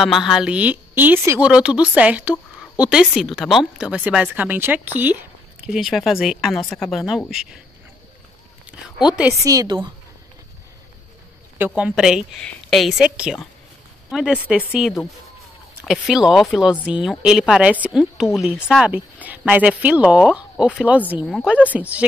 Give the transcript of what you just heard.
Amarrar ali e segurou tudo certo o tecido, tá bom? Então, vai ser basicamente aqui que a gente vai fazer a nossa cabana hoje. O tecido eu comprei é esse aqui, ó. O nome desse tecido é filó, filozinho. Ele parece um tule, sabe? Mas é filó ou filozinho, uma coisa assim.